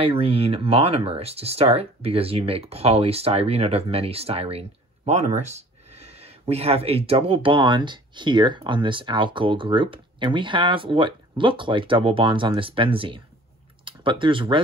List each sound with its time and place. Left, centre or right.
0.0 s speech: right